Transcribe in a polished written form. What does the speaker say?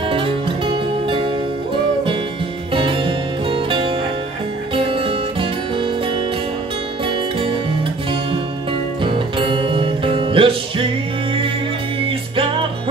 Yes, she's got